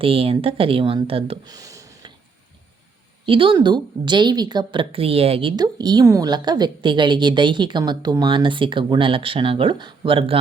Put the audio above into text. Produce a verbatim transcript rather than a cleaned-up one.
ಅಂತ ಕರೆಯುವಂಥದ್ದು. ಇದೊಂದು ಜೈವಿಕ ಪ್ರಕ್ರಿಯೆಯಾಗಿದ್ದು, ಈ ಮೂಲಕ ವ್ಯಕ್ತಿಗಳಿಗೆ ದೈಹಿಕ ಮತ್ತು ಮಾನಸಿಕ ಗುಣಲಕ್ಷಣಗಳು ವರ್ಗಾ.